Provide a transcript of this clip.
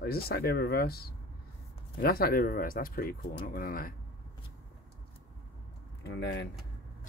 Is this like their reverse? If that's like their reverse, that's pretty cool, I'm not gonna lie. And then